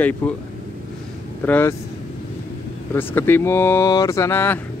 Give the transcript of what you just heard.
Ibu. Terus ke timur sana.